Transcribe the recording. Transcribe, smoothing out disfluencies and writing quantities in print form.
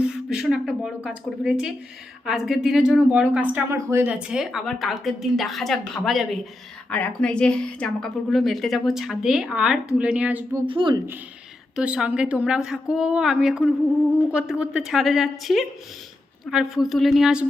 ভীষণ একটা বড় কাজ করে ফেলেছি। আজকের দিনের জন্য বড় কাজটা আমার হয়ে গেছে, আবার কালকের দিন দেখা যাক, ভাবা যাবে। আর এখন এই যে জামা কাপড়গুলো মেলতে যাবো ছাদে, আর তুলে নিয়ে আসবো ফুল। তো সঙ্গে তোমরাও থাকো। আমি এখন হু হু হু করতে করতে ছাদে যাচ্ছি আর ফুল তুলে নিয়ে আসবো।